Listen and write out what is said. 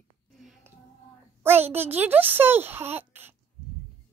Wait, did you just say heck?